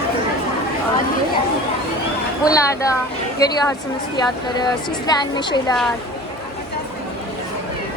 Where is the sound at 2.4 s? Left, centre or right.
Centre.